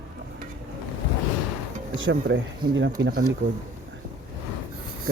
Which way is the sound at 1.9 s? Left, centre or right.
Right.